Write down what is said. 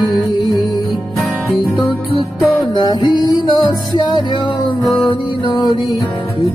一つ隣の車両に乗り。